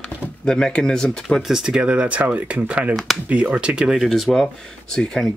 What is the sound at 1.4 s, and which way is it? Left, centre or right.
Speech, centre.